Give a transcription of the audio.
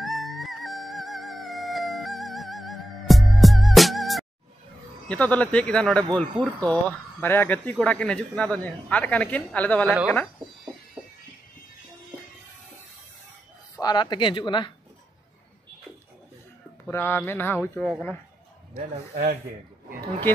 ᱱᱤᱛᱚᱜ ᱫᱚᱞᱮ ᱛᱤᱭᱳᱜ ᱠᱮᱫᱟ ᱱᱚᱰᱮ ᱵᱳᱞᱯᱩᱨ᱾ ᱛᱚ ᱵᱟᱨᱭᱟ ᱜᱟᱛᱮ ᱠᱚᱲᱟ ᱠᱤᱱ ᱦᱤᱡᱩᱜ ᱠᱟᱱᱟ, ᱟᱫᱚ ᱟᱫ ᱠᱟᱱᱟ ᱠᱤᱱ, ᱟᱞᱮ ᱫᱚ ᱵᱟᱞᱮ ᱟᱫ ᱠᱟᱱᱟ᱾ ᱟᱨ ᱟᱫ ᱛᱮᱠᱤᱱ ᱦᱤᱡᱩᱜ ᱠᱟᱱᱟ᱾ ᱯᱩᱨᱟ ᱢᱮᱫᱦᱟ ᱦᱩᱭ ᱪᱟᱵᱟᱣ ᱠᱟᱱᱟ ᱩᱱᱠᱤᱱ᱾